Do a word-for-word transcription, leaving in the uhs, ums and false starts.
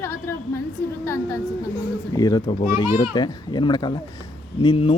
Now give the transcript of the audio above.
ಆ ಥರ ಮನ್ಸಿರುತ್ತಾ ಅಂತ ಅನ್ಸುತ್ತೆ ನಂಗೆ ಒಂದೊಂದ್ಸಲ. ಇರುತ್ತೆ, ಒಬ್ಬೊಬ್ರಿಗೆ ಇರುತ್ತೆ, ಏನು ಮಾಡೋಕ್ಕಲ್ಲ. ನೀನು.